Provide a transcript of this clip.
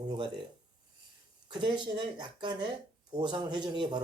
종료가 돼요. 그 대신에 약간의 보상을 해주는 게 바로